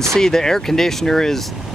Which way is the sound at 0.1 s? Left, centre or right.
Centre.